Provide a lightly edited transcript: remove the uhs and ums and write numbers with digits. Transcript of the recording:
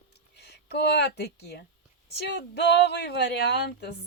Котики! Чудовий варіант.